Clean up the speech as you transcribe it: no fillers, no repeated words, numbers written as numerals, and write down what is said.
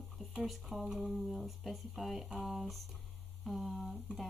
The first column will specify us that.